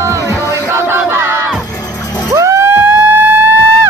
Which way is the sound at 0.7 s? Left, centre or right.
Right.